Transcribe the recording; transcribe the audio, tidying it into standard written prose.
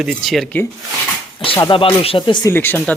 দিচ্ছি আর কি, সাদা বালুর সাথে সিলেকশনটা।